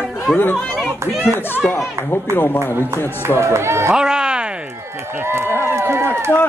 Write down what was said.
We can't stop. I hope you don't mind. We can't stop right now. All right. We're having too much fun.